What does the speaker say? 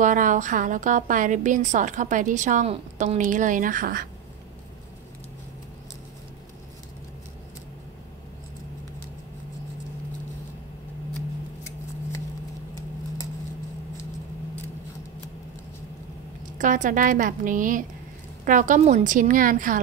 ตัวเราค่ะแล้วก็ปลายริบบิ้นสอดเข้าไปที่ช่องตรงนี้เลยนะคะ ก็จะได้แบบนี้ เราก็หมุนชิ้นงานค่ะ